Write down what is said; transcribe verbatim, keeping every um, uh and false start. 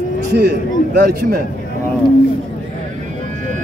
Ki, Berki mi?